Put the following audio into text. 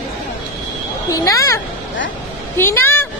Hina, Hina.